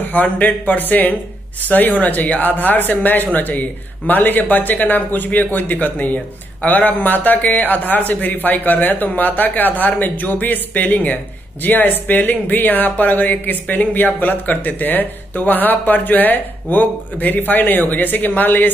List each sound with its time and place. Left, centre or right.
0.0 s a man's voice: left